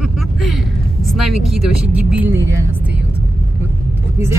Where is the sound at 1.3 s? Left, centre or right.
Left.